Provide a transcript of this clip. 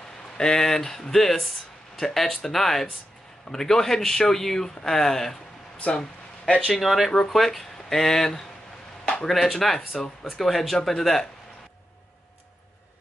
And this to etch the knives. I'm going to go ahead and show you some etching on it real quick, and we're going to etch a knife. So let's go ahead and jump into that.